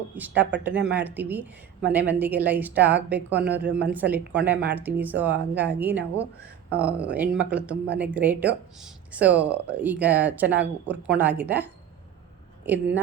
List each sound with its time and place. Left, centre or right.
0.7 s speech: right
0.9 s speech: centre